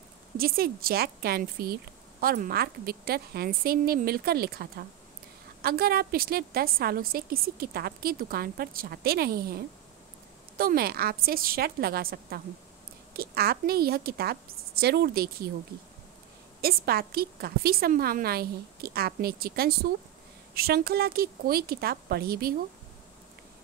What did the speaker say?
जिसे Jack Canfield और mark Victor Hansen ने मिलकर लिखा था। अगर आप पिछले 10 सालों से किसी किताब की दुकान पर जाते रहे हैं तो मैं आपसे शर्त लगा सकता हूँ कि आपने यह किताब ज़रूर देखी होगी। इस बात की काफ़ी संभावनाएं हैं कि आपने चिकन सूप श्रृंखला की कोई किताब पढ़ी भी हो।